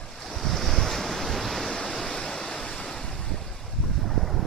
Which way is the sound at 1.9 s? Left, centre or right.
Centre.